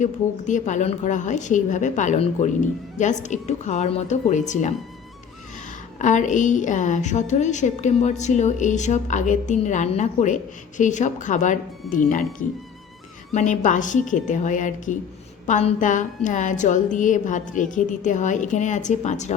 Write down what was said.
ভোগ দিয়ে পালন করা হয় সেইভাবে পালন করিনি, জাস্ট একটু খাওয়ার মতো করেছিলাম। আর এই 17ই সেপ্টেম্বর ছিল এই সব আগের দিন রান্না করে সেই সব খাবার দিন আর কি, মানে বাসি খেতে হয় আর কি। পান্তা জল দিয়ে ভাত রেখে দিতে হয়। এখানে আছে 5।